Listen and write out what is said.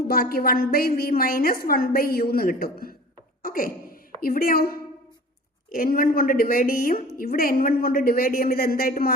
ബാക്കി one by v minus one by u എന്ന് കിട്ടും. ഓക്കെ, ഇവിടെയോ N1 കൊണ്ട് ഡിവൈഡ് ചെയ്യും. ഇവിടെ N1 കൊണ്ട് ഡിവൈഡ് ചെയ്യുമ്പോൾ ഇത് എന്തായിട്ട് മാറും?